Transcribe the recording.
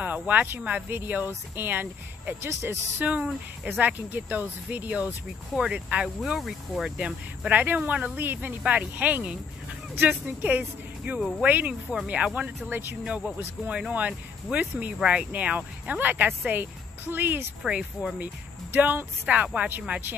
watching my videos, and just as soon as I can get those videos recorded, I will record them. But I didn't want to leave anybody hanging just in case you were waiting for me. I wanted to let you know what was going on with me right now. And like I say, please pray for me. Don't stop watching my channel.